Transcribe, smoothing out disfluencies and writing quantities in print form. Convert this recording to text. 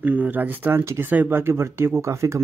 राजस्थान चिकित्सा विभाग की भर्तियों को काफ़ी।